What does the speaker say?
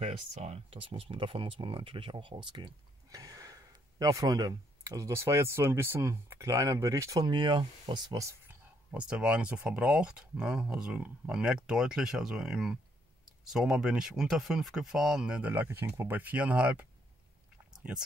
PS-Zahlen. Davon muss man natürlich auch ausgehen. Ja, Freunde, also das war jetzt so ein bisschen kleiner Bericht von mir, was der Wagen so verbraucht. Ne? Also man merkt deutlich, also im Sommer bin ich unter 5 gefahren, ne? Da lag ich irgendwo bei 4,5. Jetzt